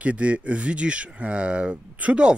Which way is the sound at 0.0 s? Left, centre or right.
Right.